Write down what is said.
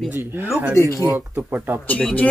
जी। Look देखिए, work दुपट्टा आपको देखने।